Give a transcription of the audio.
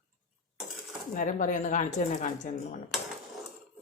നേരം പറയുമെന്ന് കാണിച്ചു തന്നെ കാണിച്ചു തന്നെ പറഞ്ഞു.